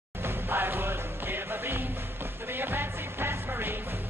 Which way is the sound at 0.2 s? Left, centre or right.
Right.